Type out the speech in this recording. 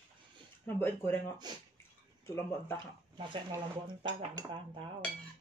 Lombok goreng kok. Cuk lombok mentah kok. Macekno lombok mentah tak mentah-mentah.